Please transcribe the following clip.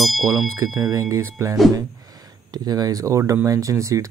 Of columns कितने रहेंगे इस प्लान में, ठीक है गाइस, और डायमेंशन शीट।